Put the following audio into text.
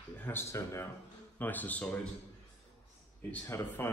It has turned out nice and solid. It's had a final